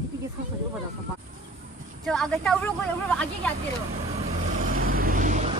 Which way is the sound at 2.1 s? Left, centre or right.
Centre.